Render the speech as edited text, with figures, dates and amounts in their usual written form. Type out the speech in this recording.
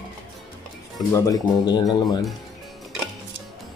Pagbabalik mo, ganyan lang naman.